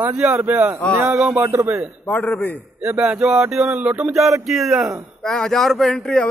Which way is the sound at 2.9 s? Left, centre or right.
Centre.